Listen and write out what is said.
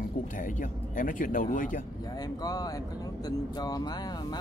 Cụ thể chưa? Em nói chuyện đầu đuôi chưa? Dạ em có nhắn tin cho má.